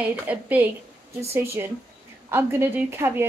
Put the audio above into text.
Made a big decision. I'm gonna do Cavio